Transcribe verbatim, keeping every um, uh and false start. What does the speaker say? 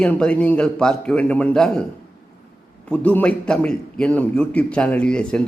என்பதை நீங்கள் பார்க்க வேண்டுமென்றால் புதுமை தமிழ் என்னும் யூடியூப் சேனலிலே சென்று.